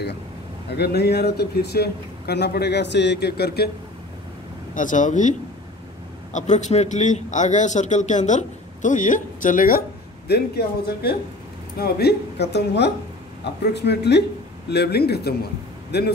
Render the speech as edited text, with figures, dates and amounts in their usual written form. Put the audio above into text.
अगर नहीं आ रहा तो फिर से करना पड़ेगा ऐसे एक एक करके। अच्छा, अभी अप्रोक्सीमेटली आ गया सर्कल के अंदर, तो ये चलेगा। Then क्या हो सके ना, अभी ख़त्म हुआ, अप्रोक्सीमेटली लेवलिंग खत्म हुआ। Then.